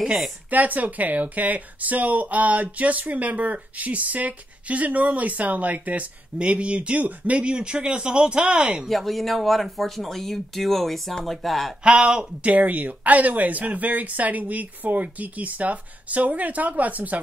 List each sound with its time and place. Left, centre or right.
0.0 s speech: centre
0.5 s speech: right
8.8 s speech: centre
11.8 s speech: right
12.4 s speech: right